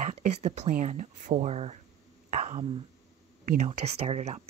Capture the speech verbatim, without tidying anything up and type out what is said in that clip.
That is the plan for, um, you know, to start it up.